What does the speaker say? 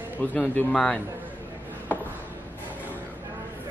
Who's gonna do mine?